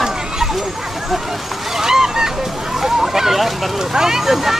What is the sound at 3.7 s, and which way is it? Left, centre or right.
Speech, centre.